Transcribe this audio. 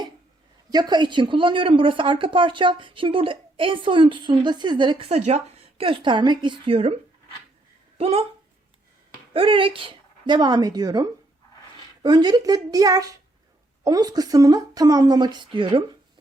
Yaka için kullanıyorum. Burası arka parça. Şimdi burada ense oyuntusunu da sizlere kısaca göstermek istiyorum. Bunu örerek devam ediyorum. Öncelikle diğer omuz kısmını tamamlamak istiyorum.